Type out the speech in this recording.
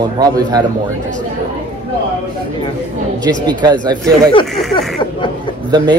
And probably have had a more interesting movie. Just because I feel like the main